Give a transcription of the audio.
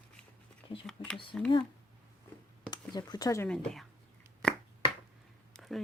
이렇게 접으셨으면 이제 붙여주면 돼요. 풀을.